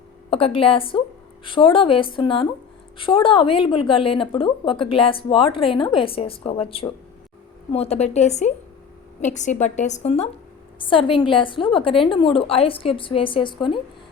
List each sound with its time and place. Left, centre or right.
0.3 s a woman's voice: left